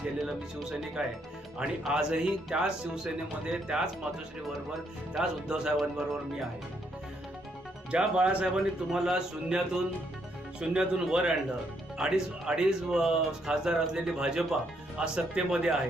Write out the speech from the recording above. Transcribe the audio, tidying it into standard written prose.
गेलेला मी शिवसैनिक आहे आणि आजही त्याच शिवसेनेमध्ये, त्याच मातोश्रीबरोबर, त्याच उद्धव साहेबांबरोबर मी आहे. ज्या बाळासाहेबांनी तुम्हाला शून्यातून शून्यातून वर आणलं, अडीच अडीच खासदार असलेली भाजपा आज सत्तेमध्ये आहे.